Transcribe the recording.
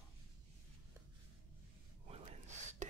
will instead.